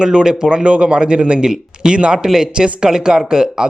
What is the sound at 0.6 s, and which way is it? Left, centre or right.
Speech, right.